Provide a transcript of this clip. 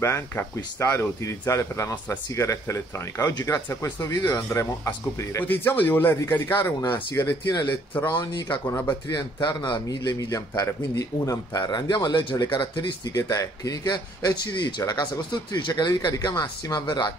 Bank acquistare o utilizzare per la nostra sigaretta elettronica. Oggi grazie a questo video andremo a scoprire. Ipotizziamo di voler ricaricare una sigarettina elettronica con una batteria interna da 1000 mAh, quindi 1 ampere. Andiamo a leggere le caratteristiche tecniche e ci dice la casa costruttrice che la ricarica massima avverrà